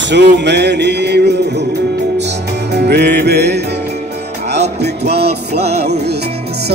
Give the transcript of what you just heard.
So many roads, baby, I picked wildflowers.